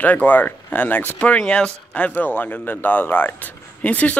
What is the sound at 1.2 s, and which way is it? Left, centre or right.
Speech, left.